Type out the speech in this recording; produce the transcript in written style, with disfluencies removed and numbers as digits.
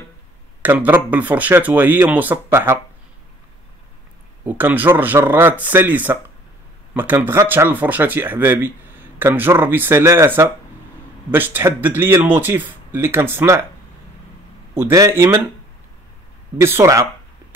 كنضرب بالفرشاة وهي مسطحة وكنجر جرات سلسة، ما كنضغطش على الفرشاة يا أحبابي، كنجر بسلاسة باش تحدد لي ال motif اللي كنصنع، ودائما بسرعة.